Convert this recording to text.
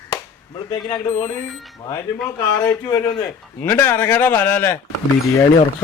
നമ്മളിപ്പോ എങ്ങനെ അങ്ങോട്ട് പോണ്? മാരുമോ കാറേറ്റ് വരുമെന്ന്. ഇങ്ങോട്ട് ഇറങ്ങടാ വരാല്ലേ. ബിരിയാണി ഉറപ്പ്.